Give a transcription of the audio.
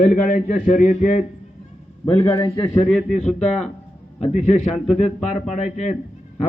बैलगाड्यांच्या शर्यती आहेत. बैलगाड्यांच्या शर्यतीसुद्धा अतिशय शांततेत पार पाडायच्या आहेत.